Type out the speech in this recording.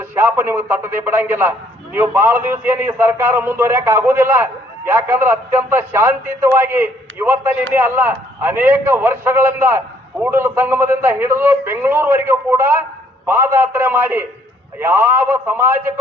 ಶಾಪ ನಿಮಗೆ ತಟ್ಟದೆ ಬಿಡಂಗಿಲ್ಲ. ನೀವು ಬಹಳ ದಿವಸ ಏನು ಈ ಸರ್ಕಾರ ಮುಂದುವರಿಯಕ್ ಆಗೋದಿಲ್ಲ. ಯಾಕಂದ್ರೆ ಅತ್ಯಂತ ಶಾಂತಿಯುತವಾಗಿ ಇವತ್ತ ನಿನ್ನೆ ಅಲ್ಲ, ಅನೇಕ ವರ್ಷಗಳಿಂದ ಕೂಡಲ ಸಂಗಮದಿಂದ ಹಿಡಿದು ಬೆಂಗಳೂರುವರೆಗೂ ಕೂಡ ಪಾದಯಾತ್ರೆ ಮಾಡಿ ಯಾವ ಸಮಾಜಕ್ಕೆ.